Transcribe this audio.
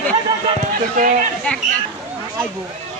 আইবো।